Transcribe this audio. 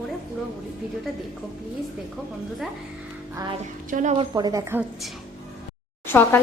করে পুরো ভিডিওটা দেখো, প্লিজ দেখো বন্ধুরা। আর চলো আবার পরে দেখা হচ্ছে। সকাল।